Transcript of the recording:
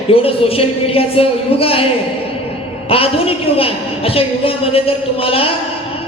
एवढं सोशल मीडियाचं युग आहे, आधुनिक युग आहे. अशा युगामध्ये जर तुम्हाला